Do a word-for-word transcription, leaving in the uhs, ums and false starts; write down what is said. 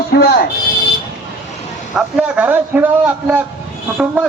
शिवाय, आपल्या घराशिवाय, आपल्या कुटुंबा.